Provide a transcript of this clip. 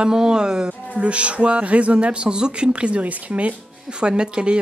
Vraiment le choix raisonnable sans aucune prise de risque, mais il faut admettre qu'elle est